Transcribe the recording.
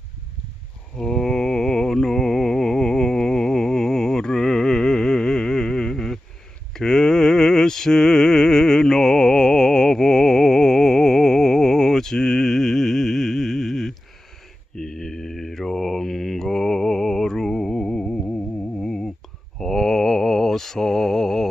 하늘에 계신 아버지, 이런 거룩하사.